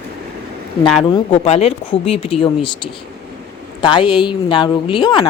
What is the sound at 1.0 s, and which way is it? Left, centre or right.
A woman's voice, centre.